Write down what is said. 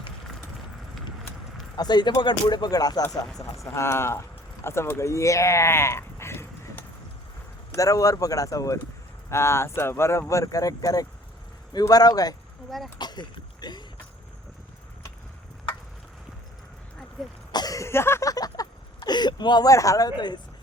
असं इथे पकड, पुढे पकड, असं असं असं असं, हा असं पकड. ये जरा वर पकड, असं वर, हा असं, बरोबर, करेक्ट करेक्ट. मी उभा राहू काय? उभा राहा. आत घे. मोबाईल हलवतोयस.